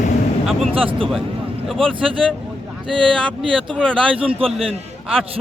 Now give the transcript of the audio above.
আপন চাস্তো ভাই। তো বলছে যে আপনি এত বড় একটা আয়োজন করলেন, 800।